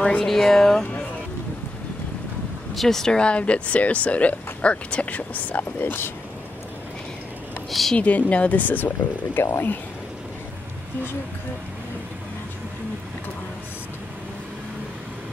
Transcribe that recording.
Radio. Just arrived at Sarasota Architectural Salvage. She didn't know this is where we were going. These are cut glass.